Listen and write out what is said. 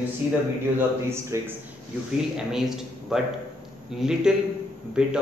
You see the videos of these tricks, you feel amazed, but little bit.